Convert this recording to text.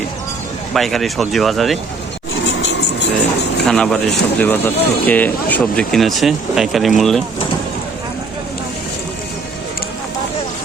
পাইকারি সবজি বাজারে। খানাবাড়ির সবজি বাজার থেকে সবজি কিনেছে পাইকারি মূল্যে।